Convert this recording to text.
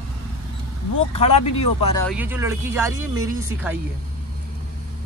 वो खड़ा भी नहीं हो पा रहा है। ये जो लड़की जा रही है मेरी ही सिखाई है।